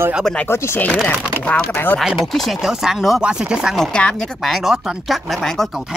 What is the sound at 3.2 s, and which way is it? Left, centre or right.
Speech, centre.